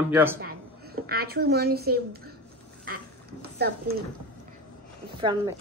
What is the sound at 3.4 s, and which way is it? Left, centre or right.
Speech, right.